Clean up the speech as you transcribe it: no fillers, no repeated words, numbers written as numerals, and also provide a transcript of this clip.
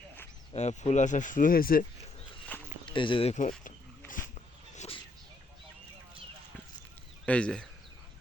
ফুল আসা শুরু হয়েছে। এই যে দেখুন, এই যে।